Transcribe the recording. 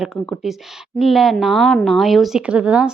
இருக்கும் குட்டீஸ். இல்லை நான் யோசிக்கிறது தான்.